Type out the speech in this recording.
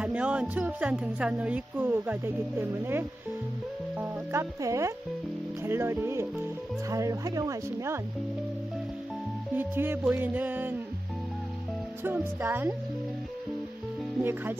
가면 추읍산 등산로 입구가 되기 때문에 카페, 갤러리 잘 활용하시면 이 뒤에 보이는 추읍산이